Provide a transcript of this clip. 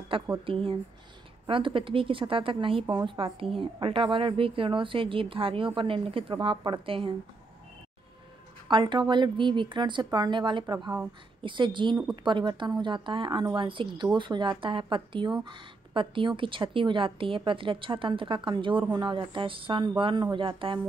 तक होती हैं, परंतु पृथ्वी की सतह तक नहीं पहुंच पाती हैं। अल्ट्रावायलेट बी किरणों से जीवधारियों पर निम्नलिखित प्रभाव पड़ते हैं। अल्ट्रावायलेट बी विकिरण से पड़ने वाले प्रभाव: इससे जीन उत्परिवर्तन हो जाता है, आनुवंशिक दोष हो जाता है, पत्तियों की क्षति हो जाती है, प्रतिरक्षा तंत्र का कमजोर होना हो जाता है, सनबर्न हो जाता है।